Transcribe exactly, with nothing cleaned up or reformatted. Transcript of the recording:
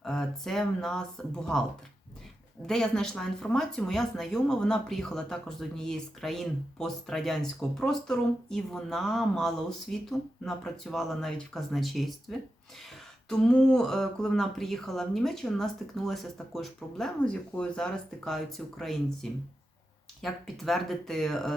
Е, Це в нас бухгалтер. Де я знайшла інформацію, моя знайома, вона приїхала також з однієї з країн пострадянського простору, і вона мала освіту, вона працювала навіть в казначействі. Тому, е, коли вона приїхала в Німеччину, вона стикнулася з такою ж проблемою, з якою зараз стикаються українці. Як підтвердити е,